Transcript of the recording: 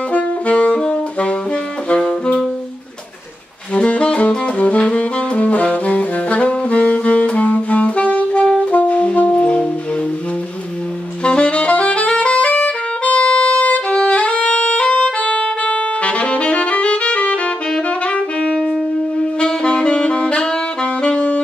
(no speech)